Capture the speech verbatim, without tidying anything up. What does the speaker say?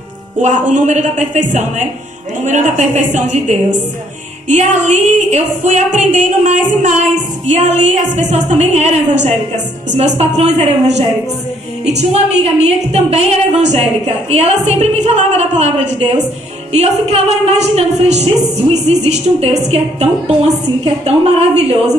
O, o número da perfeição, né? O número da perfeição de Deus. E ali eu fui aprendendo mais e mais. E ali as pessoas também eram evangélicas. Os meus patrões eram evangélicos. E tinha uma amiga minha que também era evangélica. E ela sempre me falava da palavra de Deus. E eu ficava imaginando, falei, Jesus, existe um Deus que é tão bom assim, que é tão maravilhoso.